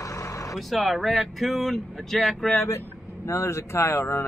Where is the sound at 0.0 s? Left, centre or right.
Left.